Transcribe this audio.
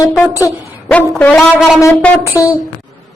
போற்றி. ஓம் கோலாகலமே போற்றி.